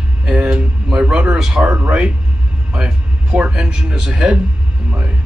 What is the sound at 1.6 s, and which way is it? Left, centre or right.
Speech, right.